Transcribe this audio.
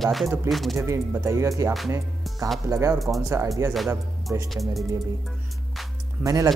लगाते हैं तो प्लीज़ मुझे भी बताइएगा कि आपने कहाँ पे लगाया और कौन सा आइडिया ज़्यादा बेस्ट है मेरे लिए भी। मैंने।